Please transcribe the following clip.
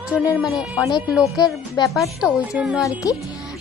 জনের মানে অনেক লোকের ব্যাপার তো, ওই জন্য আর কি।